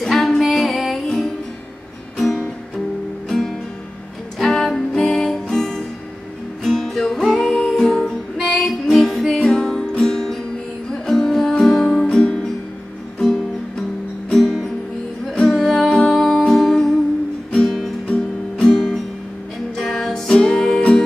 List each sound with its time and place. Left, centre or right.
0.0 s female singing: centre
2.1 s music: centre
8.4 s music: centre
12.1 s music: centre
14.3 s music: centre